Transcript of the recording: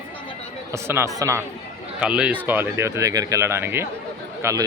వస్తున్నా వస్తున్నా. కళ్ళు తీసుకోవాలి దేవత దగ్గరికి వెళ్ళడానికి. కళ్ళు.